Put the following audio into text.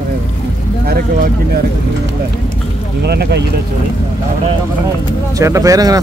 ആരൊക്കെ ബാക്കിയുണ്ട്, ആരൊക്കെ പോയി? നിങ്ങൾ തന്നെ കയ്യിൽ വെച്ചോളി. അവിടെ. ചേട്ടന്റെ പേരെങ്ങനെ?